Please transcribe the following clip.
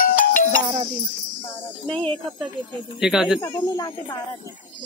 12 दिन। नहीं, एक हफ्ता के थे। एक आध सबो मिला के 12 दिन।